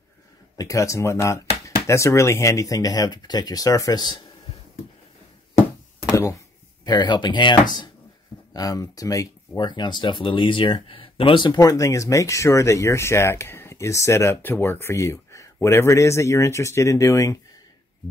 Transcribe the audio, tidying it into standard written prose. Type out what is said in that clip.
the cuts and whatnot. That's a really handy thing to have to protect your surface. Little pair of helping hands to make working on stuff a little easier. The most important thing is make sure that your shack is set up to work for you. Whatever it is that you're interested in doing,